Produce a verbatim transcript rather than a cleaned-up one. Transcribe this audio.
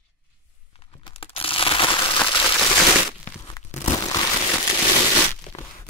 (no speech)